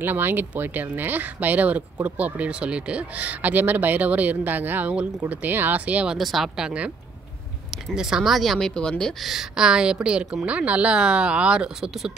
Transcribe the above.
எல்லாம் வாங்கிட்டு போயிட்டு இருந்தேன், பைரவருக்கு கொடுப்போம் அப்படின்னு சொல்லிட்டு. அதே மாதிரி பைரவரும் இருந்தாங்க, அவங்களுக்கும் கொடுத்தேன். ஆசையாக வந்து சாப்பிட்டாங்க. இந்த சமாதி அமைப்பு வந்து எப்படி இருக்கும்னா, நல்லா ஆறு சுற்றி சுற்றி.